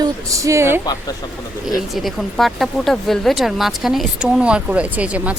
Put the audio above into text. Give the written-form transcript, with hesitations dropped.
হচ্ছে এই যে দেখুন পাটটা পুরোটা ভেলভেট আর মাঝখানে স্টোন ওয়ার্ক রয়েছে। এই যে।